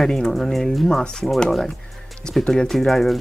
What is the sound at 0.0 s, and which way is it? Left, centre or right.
Speech, centre.